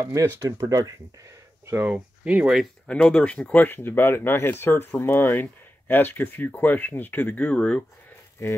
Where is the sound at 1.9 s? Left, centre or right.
Centre.